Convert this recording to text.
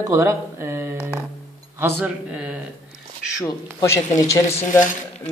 Olarak hazır şu poşetin içerisinde.